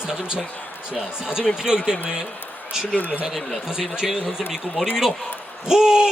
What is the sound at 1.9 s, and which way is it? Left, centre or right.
Speech, centre.